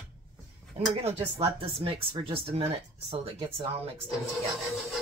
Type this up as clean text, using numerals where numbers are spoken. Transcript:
And we're going to just let this mix for just a minute so that gets it all mixed in together.